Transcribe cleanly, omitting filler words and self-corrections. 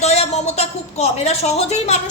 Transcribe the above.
দয়া মমতা খুব কম, এরা সহজেই মানুষ।